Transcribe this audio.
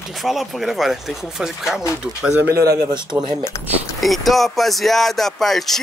Tem que falar pra gravar, né? Tem como fazer ficar mudo. Mas vai melhorar minha voz, tô tomando remédio. Então, rapaziada, a partir